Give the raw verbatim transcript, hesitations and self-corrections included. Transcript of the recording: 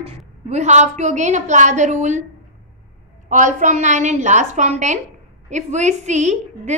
We have to again apply the rule all from nine and last from ten. If we see this.